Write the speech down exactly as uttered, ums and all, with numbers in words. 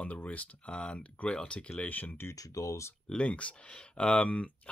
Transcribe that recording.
On the wrist, and great articulation due to those links. Um,